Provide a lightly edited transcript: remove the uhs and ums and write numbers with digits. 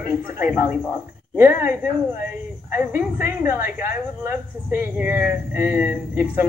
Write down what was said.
To play volleyball. Yeah, I do. I've been saying that like I would love to stay here, and if someone